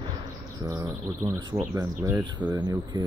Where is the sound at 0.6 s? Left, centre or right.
Centre.